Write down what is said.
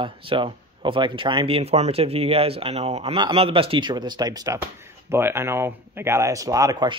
So hopefully I can try and be informative to you guys. I know I'm not the best teacher with this type of stuff, but I know I got asked a lot of questions.